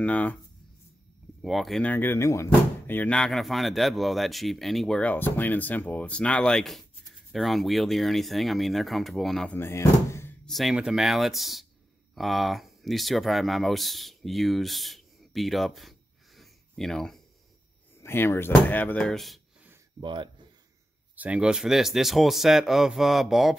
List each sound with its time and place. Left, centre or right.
0.0 s speech: left
1.4 s speech: centre
1.8 s speech: left
3.1 s speech: centre
5.0 s speech: left; by 9.5 s centre
9.6 s speech: left
10.4 s speech: centre
18.0 s speech: left
19.0 s speech: centre
21.2 s speech: centre